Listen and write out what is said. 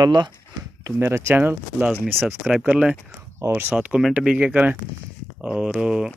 अल्लाह। तो मेरा चैनल लाजमी सब्सक्राइब कर लें और साथ कमेंट भी किया करें और।